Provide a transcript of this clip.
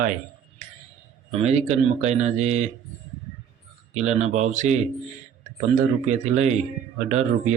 American મકાઈના જે કિલોના ભાવ છે તે 15 રૂપિયાથી લઈ 18 રૂપિયા.